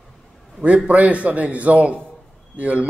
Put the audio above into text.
We praise and exalt the